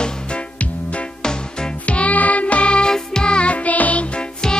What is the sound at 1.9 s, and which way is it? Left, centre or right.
Music, left.